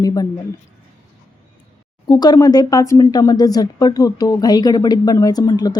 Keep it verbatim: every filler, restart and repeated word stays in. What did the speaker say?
मी बनवेल. कुकरमध्ये पाच मिनटामध्ये झटपट होतो. घाई गडबडीत बनवायचं म्हटलं तर.